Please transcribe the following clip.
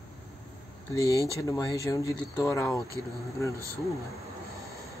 Cliente é de uma região de litoral aqui do Rio Grande do Sul, né?